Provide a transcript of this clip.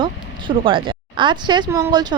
শুরু করা যায়। আজ শেষ মঙ্গল।